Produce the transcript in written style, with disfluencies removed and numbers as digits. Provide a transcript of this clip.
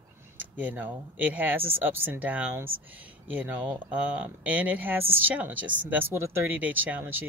You know, it has its ups and downs, you know, and it has its challenges. That's what a 30-day challenge